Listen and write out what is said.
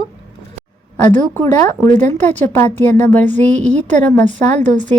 ಅದು ಕೂಡ ಉಳಿದಂಥ ಚಪಾತಿಯನ್ನು ಬಳಸಿ ಈ ಥರ ಮಸಾಲೆ ದೋಸೆ.